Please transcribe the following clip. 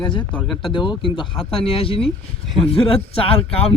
ঠিক আছে, তরকারিটা দেবো, কিন্তু হাতা নিয়ে আসিনি বন্ধুরা, 4 কাপ।